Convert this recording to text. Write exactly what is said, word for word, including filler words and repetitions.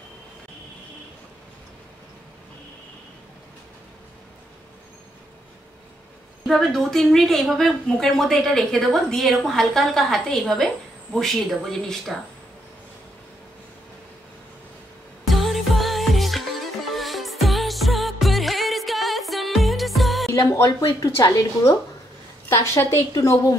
এইভাবে দু তিন মিনিট এইভাবে মুখের মধ্যে এটা রেখে দেবো, দিয়ে এরকম হালকা হালকা হাতে এইভাবে বসিয়ে দেবো জিনিসটা। দিলাম অল্প একটু চালের গুঁড়ো, তার সাথে একটু নেবো।